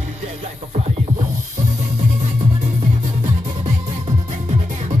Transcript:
Dead like a flying horse.